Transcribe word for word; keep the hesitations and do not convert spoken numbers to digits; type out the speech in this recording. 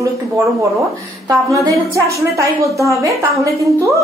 একটু বড় বড়, তো আপনাদের হচ্ছে আসলে তাই করতে হবে, তাহলে কিন্তু।